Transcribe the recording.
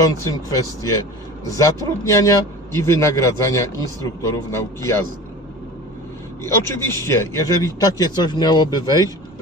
Kwestię zatrudniania i wynagradzania instruktorów nauki jazdy. I oczywiście, jeżeli takie coś miałoby wejść,